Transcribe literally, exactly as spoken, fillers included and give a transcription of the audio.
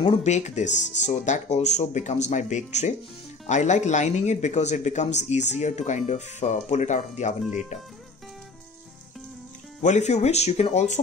I'm going to bake this, so that also becomes my bake tray. I like lining it because it becomes easier to kind of uh, pull it out of the oven later. Well, if you wish, you can also